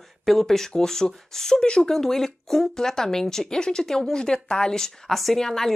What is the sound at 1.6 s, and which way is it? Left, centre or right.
Speech, left.